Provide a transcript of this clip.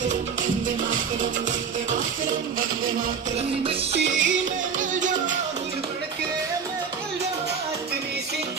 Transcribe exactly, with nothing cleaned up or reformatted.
मिट्टी में मिल जा, गुल बन के मैं खिल जा, इतनी सी।